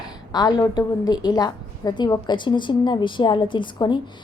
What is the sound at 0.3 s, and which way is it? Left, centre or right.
A woman's voice, centre.